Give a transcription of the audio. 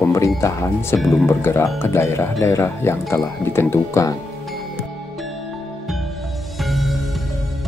Pemerintahan sebelum bergerak ke daerah-daerah yang telah ditentukan.